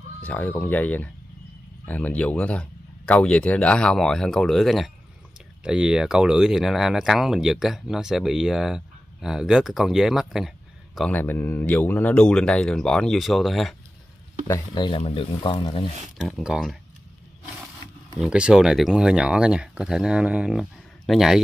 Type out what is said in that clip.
Sỏi con dây vậy nè. Mình dụ nó thôi. Câu gì thì nó đỡ hao mồi hơn câu lưỡi cả nhà. Tại vì câu lưỡi thì nó cắn mình giật á, nó sẽ bị rớt cái con dế mất cả nhà. Còn này mình dụ nó đu lên đây rồi mình bỏ nó vô xô thôi ha. Đây là mình được con con nè cả nhà. Đó, con con này. Nhưng cái xô này thì cũng hơi nhỏ cả nhà, có thể nó nhảy.